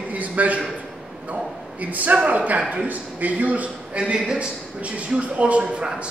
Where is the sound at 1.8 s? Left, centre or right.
Right.